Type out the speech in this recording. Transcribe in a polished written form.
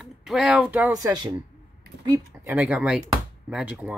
$12 session. Beep. And I got my magic wand.